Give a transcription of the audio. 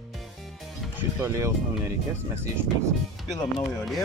Šito aliejaus mum nereikės, mes jį išpilsim. Pilam naują aliejų.